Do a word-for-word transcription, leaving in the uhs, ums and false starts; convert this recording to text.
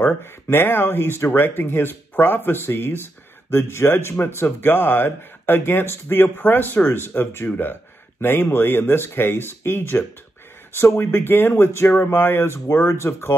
Now he's directing his prophecies, the judgments of God, against the oppressors of Judah, namely, in this case, Egypt. So we begin with Jeremiah's words of